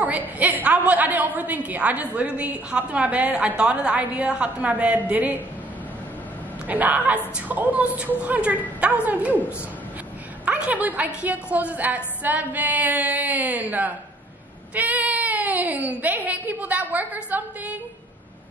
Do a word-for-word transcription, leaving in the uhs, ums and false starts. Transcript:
It, it, I, I didn't overthink it. I just literally hopped in my bed. I thought of the idea, hopped in my bed, did it. And now it has two, almost two hundred thousand views. I can't believe IKEA closes at seven. Dang, they hate people that work or something.